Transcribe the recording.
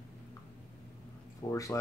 Forward slash.